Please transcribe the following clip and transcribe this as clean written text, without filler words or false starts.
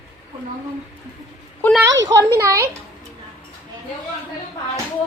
คุณน้องอีกคนไปไหน เดี๋ยวก่อนใช้ปลาอยู่